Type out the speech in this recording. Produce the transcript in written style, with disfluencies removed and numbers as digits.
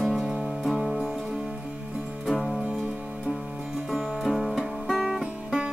(no speech)